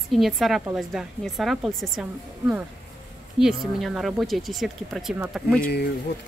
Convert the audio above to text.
И не царапалась, да, не царапался сам, ну, есть у меня на работе эти сетки, противно так мыть. И вот.